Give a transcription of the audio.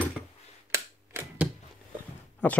That's